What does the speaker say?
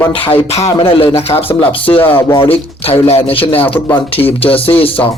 บอลไทยพลาดไม่ได้เลยนะครับสำหรับเสื้อ Warrix Thailand National Football Team Jersey.